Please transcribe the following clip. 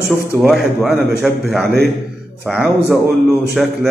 شفت واحد وأنا بشبه عليه، فعاوز أقول له شكلك.